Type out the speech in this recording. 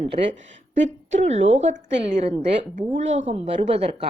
பித்ருலோகத்தில் இருந்து பூலோகம் வருவதற்காக.